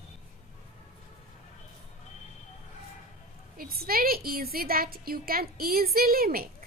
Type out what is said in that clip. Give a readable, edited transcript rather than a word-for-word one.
It's very easy that you can easily make.